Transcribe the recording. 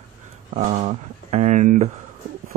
And.